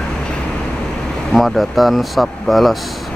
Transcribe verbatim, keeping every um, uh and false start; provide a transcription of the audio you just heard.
Pemadatan sub balas.